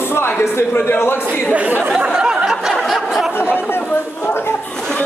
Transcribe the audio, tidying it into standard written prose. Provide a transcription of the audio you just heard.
Svagis tai pradėjo lakstyti.